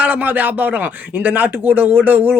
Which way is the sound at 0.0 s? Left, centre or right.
Right.